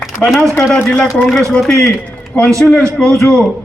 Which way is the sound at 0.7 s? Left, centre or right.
Centre.